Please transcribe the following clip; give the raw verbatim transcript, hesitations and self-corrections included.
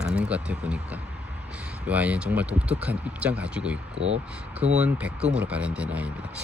않은 것 같아 보니까. 이 아이는 정말 독특한 입장 가지고 있고 금은 백금으로 발현된 아이입니다.